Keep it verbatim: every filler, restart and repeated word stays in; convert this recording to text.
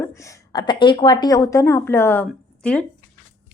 आता एक वाटी होतं ना आपलं तीळ.